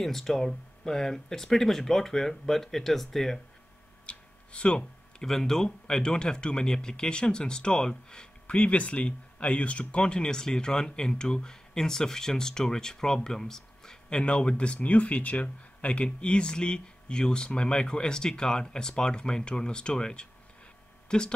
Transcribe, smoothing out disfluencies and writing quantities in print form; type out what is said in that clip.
Installed, and it's pretty much bloatware, but it is there. So even though I don't have too many applications installed, previously I used to continuously run into insufficient storage problems. And now with this new feature, I can easily use my micro SD card as part of my internal storage. This